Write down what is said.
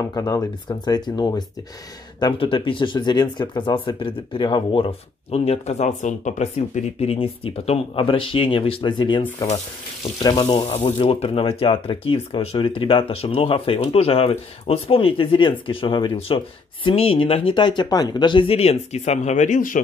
Каналы без конца эти новости. Там кто-то пишет, что Зеленский отказался от переговоров. Он не отказался, он попросил перенести. Потом обращение вышло Зеленского, вот прямо оно возле оперного театра Киевского, что говорит, ребята, что много фейков. Он тоже говорит, он вспомните Зеленский, что говорил, что СМИ, не нагнетайте панику. Даже Зеленский сам говорил, что